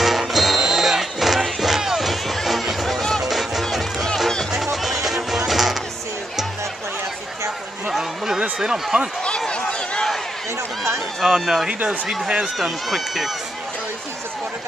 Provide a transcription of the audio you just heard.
Yeah. I hope Landon wants to see. That's why you have to be careful. Uh-oh, look at this. They don't punt. They don't punt? Oh, no. He does. He has done quick kicks. So he's a quarterback?